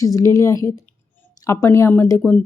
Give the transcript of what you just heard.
शिजलेली आहेत. आपण यामध्ये कोणते